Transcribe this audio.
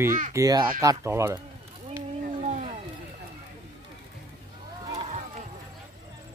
က့ၤအကါတီၤလီၤဒီး.